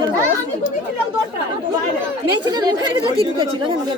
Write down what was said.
মেয়ে ছেলের মুখের ভিতরে কি ঢুকেছিল জানো?